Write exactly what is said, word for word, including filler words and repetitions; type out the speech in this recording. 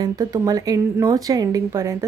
तुम्हाला एंड नोजच्या एंडिंगपर्यंत.